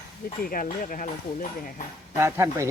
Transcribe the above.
วิธีการเลือกนะคะหลวงปู่เลือกยังไงคะ ถ้าท่านไป